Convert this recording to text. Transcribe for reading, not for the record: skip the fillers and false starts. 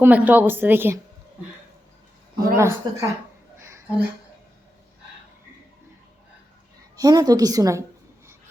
এরকম একটা অবস্থা দেখে। আমার অবস্থা খারাপ। হ্যাঁ না তো কিছু নাই।